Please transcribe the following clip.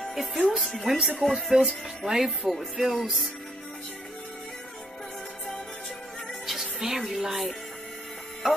It feels whimsical, it feels playful, it feels just very light.